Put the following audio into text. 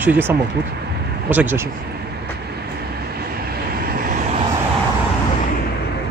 Przyjedzie samochód. Może Grzesiek.